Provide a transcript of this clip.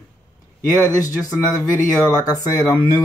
Yeah, this is just another video. Like I said, I'm new.